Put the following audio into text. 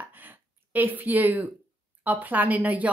If you are planning a